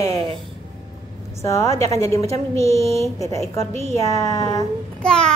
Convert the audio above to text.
So, dia akan jadi macam ini. Tiada ekor dia.